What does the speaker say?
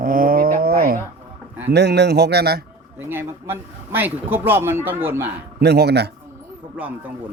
อ๋อ 116เนี่ยนะ ยังไงมันไม่ถึงครบรอบมันต้องวนมา 16นะ ครบรอบมันต้องวน